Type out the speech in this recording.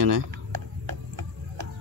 Nai.